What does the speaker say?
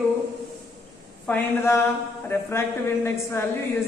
Find the refractive index value.